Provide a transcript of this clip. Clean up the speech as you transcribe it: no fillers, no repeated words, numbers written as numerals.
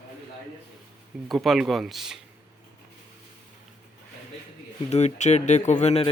গোপালগঞ্জ। দুই tray day ওভেনের।